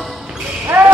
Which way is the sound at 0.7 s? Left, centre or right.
Right.